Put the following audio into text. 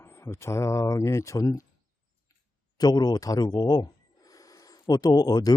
자양이 전적으로 다르고 또.